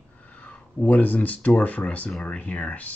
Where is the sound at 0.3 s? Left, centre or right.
Left.